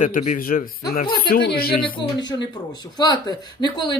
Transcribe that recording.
Тобі вже на Та хватить, всю конечно, я жизнь. Нікого нічого не прошу. Хватить, ніколи.